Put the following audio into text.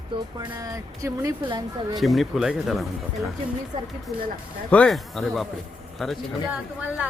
तो पण चिमणी फुलांचा वेल. चिमणी फुलं आहे का त्याला म्हणतात? त्याला चिमणीसारखी फुलं लागतात. होय, अरे बापरे, फारच छान. तुम्हाला.